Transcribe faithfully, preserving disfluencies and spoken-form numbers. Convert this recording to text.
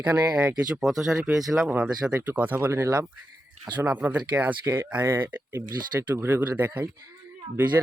এখানে আহ, কিছু পথচারী পেয়েছিলাম, ওনাদের সাথে একটু কথা বলে নিলাম। আসুন আপনাদেরকে আজকে আহ, এই ব্রিজটা একটু ঘুরে ঘুরে দেখাই। ব্রিজের।